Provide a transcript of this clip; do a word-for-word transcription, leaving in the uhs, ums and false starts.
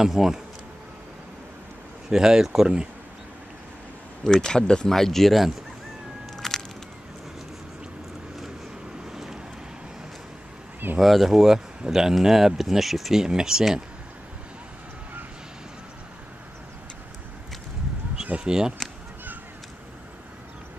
هون في هاي الكورني ويتحدث مع الجيران. وهذا هو العناب بتنشف فيه ام حسين، شايفين؟